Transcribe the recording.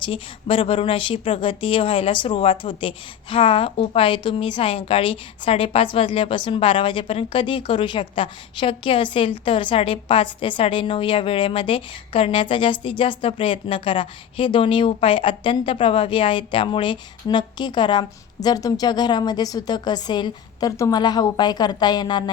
भरभरून अशी प्रगती व्हायला सुरुवात होते. हा उपाय तुम्ही सायंकाळी 5:30 वाजल्यापासून 12 वाजेपर्यंत कधीही करू शकता. शक्य असेल तर 5:30 ते 9:30 या वेळेमध्ये करण्याचा जास्तीत जास्त प्रयत्न करा. हे दोन्ही उपाय अत्यंत प्रभावी आहेत, त्यामुळे नक्की करा. जर तुमच्या घरामध्ये सुतक असेल तर तुम्हाला हा उपाय करता येणार नाही.